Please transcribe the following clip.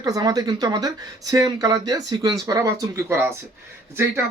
জামাতে কিন্তু আমাদের সেম কালার দিয়ে সিকোয়েন্স করা বা চুমকি করা আছে, যেটা।